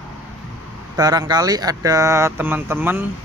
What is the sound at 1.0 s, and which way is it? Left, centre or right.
Speech, centre.